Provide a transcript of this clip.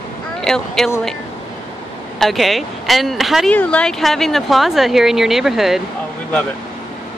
Okay. And how do you like having the plaza here in your neighborhood? Oh, we love it.